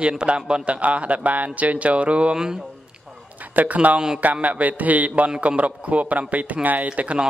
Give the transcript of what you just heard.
ហ៊ានផ្ដើមបុណ្យទាំងអស់ដែលបានអញ្ជើញចូលរួមទៅក្នុងកម្មវិធីបុណ្យគម្រប់ខួប7ថ្ងៃទៅក្នុង។